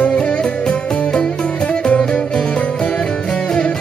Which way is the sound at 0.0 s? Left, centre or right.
Left.